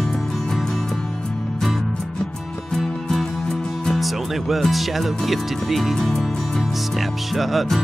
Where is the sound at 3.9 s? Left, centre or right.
Centre.